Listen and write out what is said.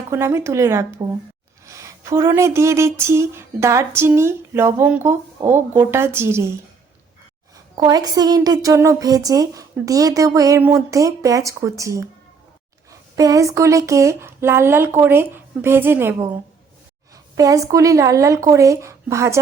এখন আমি তুলে রাখবো। ফোড়নে দিয়ে দিচ্ছি দারচিনি, লবঙ্গ ও গোটা জিরে। কয়েক সেকেন্ডের জন্য ভেজে দিয়ে দেবো এর মধ্যে পেঁয়াজ কুচি। পেঁয়াজগুলিকে লাল লাল করে ভেজে নেব। পেঁয়াজগুলি লাল লাল করে ভাজা।